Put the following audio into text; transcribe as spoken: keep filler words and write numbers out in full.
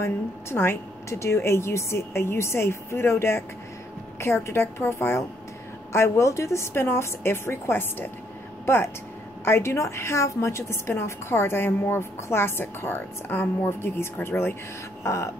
Tonight to do a U C, a Yusei Fudo deck character deck profile. I will do the spin-offs if requested, but I do not have much of the spin-off cards. I am more of classic cards, um, more of Yugi's cards really. Uh,